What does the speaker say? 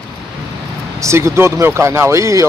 Seguidor do meu canal aí,